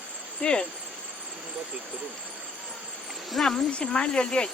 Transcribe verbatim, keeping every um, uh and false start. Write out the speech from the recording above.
ติ บ่ติดกระดุม น้ำมันสิมาเรื่อยๆ